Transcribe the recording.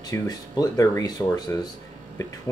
to split their resources between.